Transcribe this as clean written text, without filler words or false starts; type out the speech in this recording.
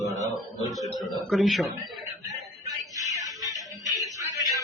ఒక్క నిమిషం.